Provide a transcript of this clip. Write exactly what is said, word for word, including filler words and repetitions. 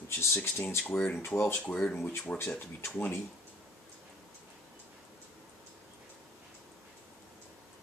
which is sixteen squared and twelve squared, and which works out to be twenty.